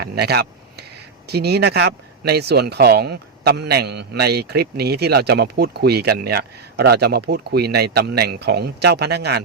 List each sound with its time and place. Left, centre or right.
0.0 s speech: right